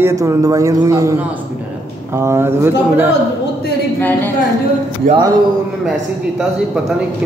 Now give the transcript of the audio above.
है, तुम दवाइयाँ। अपना हॉस्पिटल है। हाँ, तो फिर तुम अपना वो तेरी मैंने यार, वो मैं मैसेज किया सी, पता नहीं।